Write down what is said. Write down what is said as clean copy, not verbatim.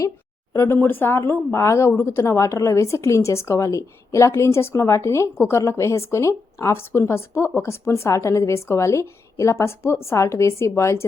2-3 సార్లు బాగా ఉడుకుతున్న వాటర్లో వేసి క్లీన్ చేసుకోవాలి. ఇలా క్లీన్ చేసుకున్న వాటిని కుక్కర్లోకి వేసేసుకొని హాఫ్ స్పూన్ పసుపు, 1 స్పూన్ సాల్ట్ అనేది వేసుకోవాలి. ఇలా పసుపు సాల్ట్ వేసి బాయిల్.